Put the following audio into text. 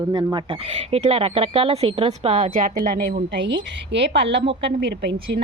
ఉందన్నమాట. ఇట్లా రకరకాల సిట్రస్ జాతులు అనేవి ఉంటాయి. ఏ పళ్ళ మొక్కను మీరు పెంచినా.